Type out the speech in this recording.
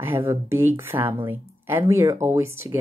I have a big family and we are always together.